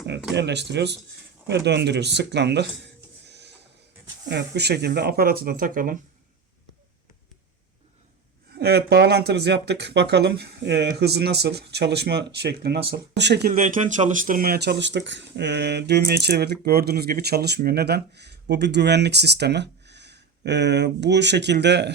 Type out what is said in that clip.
Evet, yerleştiriyoruz ve döndürüyoruz. Sıklandı. Evet, bu şekilde aparatı da takalım. Evet, bağlantımızı yaptık. Bakalım hızı nasıl, çalışma şekli nasıl. Bu şekildeyken çalıştırmaya çalıştık. Düğmeyi çevirdik. Gördüğünüz gibi çalışmıyor. Neden? Bu bir güvenlik sistemi. Bu şekilde.